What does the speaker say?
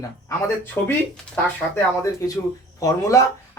আমাদের ছবি, তার সাথে আমাদের কিছু ফর্মুলা।